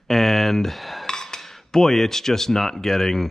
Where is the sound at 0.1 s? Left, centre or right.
Centre.